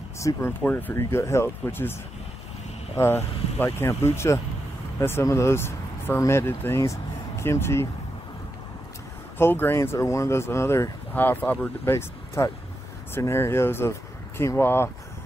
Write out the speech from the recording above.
Super important for your gut health, which is like kombucha. That's some of those fermented things. Kimchi. Whole grains are one of those another high fiber based type scenarios of quinoa.